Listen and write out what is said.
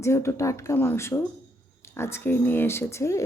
যেহেতু টাটকা মাংস আজকেই নিয়ে এসেছে।